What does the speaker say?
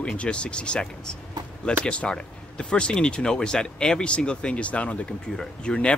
In just 60 seconds. Let's get started. The first thing you need to know is that every single thing is done on the computer. You're never